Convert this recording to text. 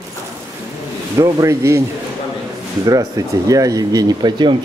Добрый день. Здравствуйте, я Евгений Потемкин.